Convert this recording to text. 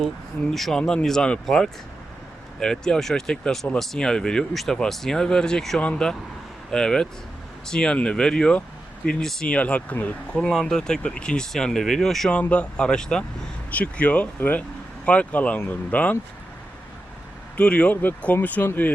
Bu şu anda nizami park. Evet, yavaş yavaş tekrar sola sinyal veriyor. 3 defa sinyal verecek şu anda. Evet. Sinyalini veriyor. Birinci sinyal hakkını kullandı. Tekrar ikinci sinyalini veriyor şu anda. Araçta çıkıyor ve park alanından duruyor ve komisyon üyesi.